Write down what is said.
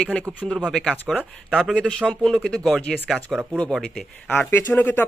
এখানে খুব সুন্দরভাবে কাজ করা, তারপর কিন্তু সম্পূর্ণ কিন্তু গর্জিয়াস কাজ করা পুরো বডিতে। আর পেছনে কিন্তু।